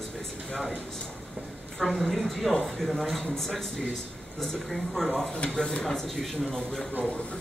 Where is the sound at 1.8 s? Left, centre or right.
Centre.